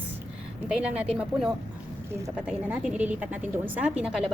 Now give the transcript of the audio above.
Hintayin lang natin mapuno. Then, papatayin na natin. Ililipat natin doon sa pinakalabas.